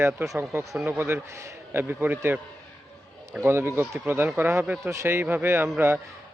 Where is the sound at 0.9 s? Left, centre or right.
Right.